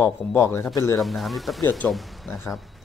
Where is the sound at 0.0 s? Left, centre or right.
Left.